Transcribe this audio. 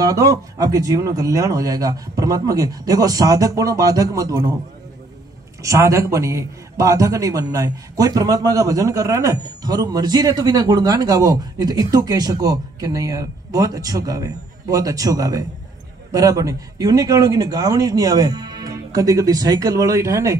दो, आपके जीवन में कल्याण हो जाएगा। परमात्मा के देखो, साधक बनो, बाधक मत बनो। साधक बनिए, बाधक नहीं बनना है। कोई परमात्मा का भजन कर रहा है ना, थारू मर्जी रहे तो बिना गुणगान गावो, नहीं तो इतो कह सको कि नहीं यार, बहुत अच्छो गावे, बहुत अच्छो गावे, बराबर नहीं। यूं नहीं कहणो कि गावणी नहीं आवे। कदी कदी साइकिल वालो ही है ने।